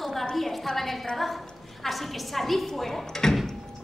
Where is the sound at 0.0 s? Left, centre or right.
Centre.